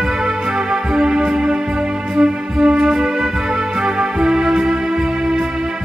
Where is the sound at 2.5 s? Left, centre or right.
Centre.